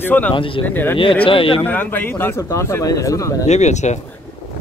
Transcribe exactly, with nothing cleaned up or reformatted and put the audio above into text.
हाँ जी, ये अच्छा है, ये भी ये भी अच्छा है।